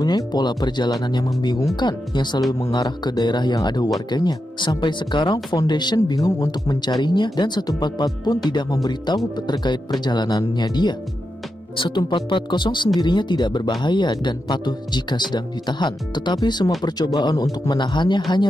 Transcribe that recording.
Mempunyai pola perjalanan yang membingungkan yang selalu mengarah ke daerah yang ada warganya. Sampai sekarang Foundation bingung untuk mencarinya dan 144 pun tidak memberitahu terkait perjalanannya dia. 1440 sendirinya tidak berbahaya dan patuh jika sedang ditahan, tetapi semua percobaan untuk menahannya hanya